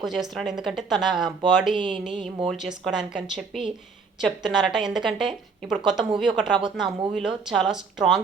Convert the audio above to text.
చేస్తున్నాడు, ఎందుకంటే తన బాడీని మోల్డ్ చేసుకోవడానికి అని చెప్పి చెప్తున్నారట. ఎందుకంటే ఇప్పుడు కొత్త మూవీ ఒకటి రాబోతుంది, ఆ మూవీలో చాలా స్ట్రాంగ్.